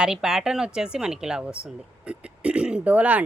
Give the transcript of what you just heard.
Sari pattern వచ్చేసి మనకి ఇలా వస్తుంది. డోలా.